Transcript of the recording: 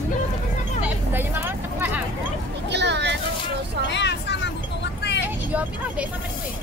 Nek bendanya makan ceplek ah. Iki lho anu terus. Asal mambu kewete. Iya piro ndek sampean kuwi?